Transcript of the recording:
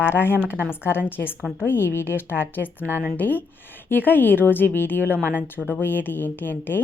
వారాహ్యమ్మకి నమస్కారం చేసుకుంటూ ఈ వీడియో స్టార్ట్ చేస్తున్నానండి. ఇక ఈరోజు వీడియోలో మనం చూడబోయేది ఏంటి అంటే,